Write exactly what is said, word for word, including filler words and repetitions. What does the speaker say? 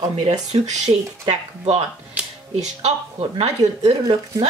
Amire szükségtek van. És akkor nagyon örülök.